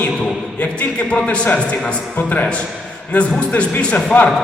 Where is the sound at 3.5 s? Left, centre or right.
Left.